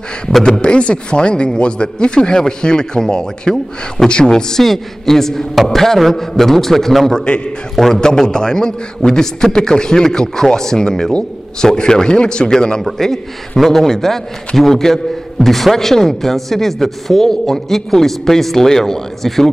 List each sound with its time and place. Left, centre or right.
0.4 s a man's voice: left
7.2 s a man's voice: left
7.7 s a man's voice: centre
12.8 s speech: centre